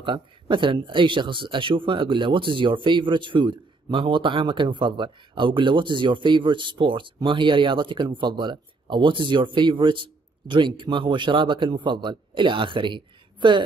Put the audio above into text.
مثلا أي شخص أشوفه أقول له what is your favorite food؟ ما هو طعامك المفضل؟ أو أقول له what is your favorite sport؟ ما هي رياضتك المفضلة؟ أو what is your favorite drink؟ ما هو شرابك المفضل؟ إلى آخره.